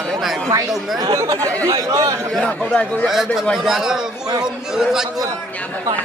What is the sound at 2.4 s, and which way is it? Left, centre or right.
Speech, centre.